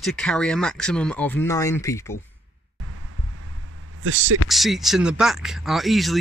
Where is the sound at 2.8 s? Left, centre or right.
Right.